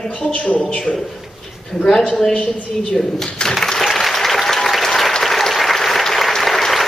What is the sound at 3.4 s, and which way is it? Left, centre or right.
Applause, centre.